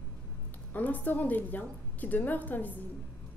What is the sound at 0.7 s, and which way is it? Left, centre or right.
A woman's voice, left.